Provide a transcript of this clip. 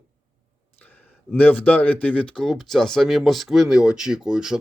Не вдарити від крупця. Самі москвини очікують, що